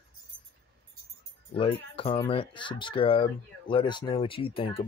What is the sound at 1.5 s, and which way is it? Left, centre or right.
Speech, left.